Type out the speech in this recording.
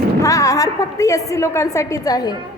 हा आहार फक्त SC लोकांसाठीच आहे.